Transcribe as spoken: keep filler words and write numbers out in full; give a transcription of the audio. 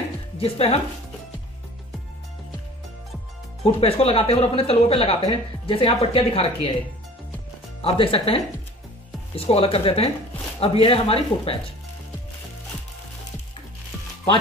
जिस पे हम फुट पैच को लगाते हैं और अपने तलुओं पे लगाते हैं। जैसे यहाँ पट्टियां दिखा रखी है, आप देख सकते हैं। इसको अलग कर देते हैं। अब यह है हमारी फुट पैच। पांच।